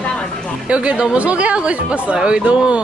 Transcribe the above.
여기 너무 소개하고 싶었어요. 여기 너무.